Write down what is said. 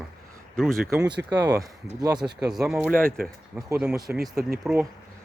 Друзі, кому цікаво, будь ласка, замовляйте. Знаходимося місто Дніпро.